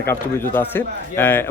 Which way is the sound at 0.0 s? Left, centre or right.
Centre.